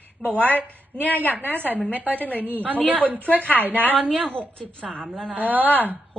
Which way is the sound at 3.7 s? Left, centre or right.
Left.